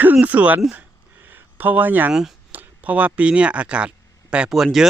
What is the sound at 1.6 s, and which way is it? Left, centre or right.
Speech, right.